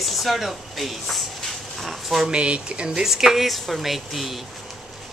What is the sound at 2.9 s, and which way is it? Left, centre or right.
Speech, centre.